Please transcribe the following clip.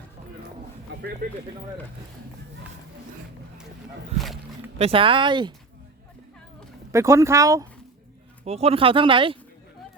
ไปสาย ไปค้นเขา โอ้ คนเขาทางไหน